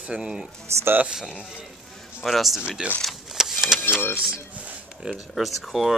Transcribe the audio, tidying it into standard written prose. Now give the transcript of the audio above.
And stuff, and what else did we do? Here's yours. We did Earth's core.